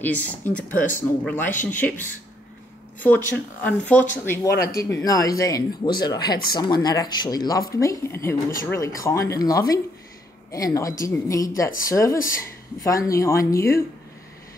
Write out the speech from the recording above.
Is interpersonal relationships. Unfortunately, what I didn't know then was that I had someone that actually loved me and who was really kind and loving, and I didn't need that service. If only I knew.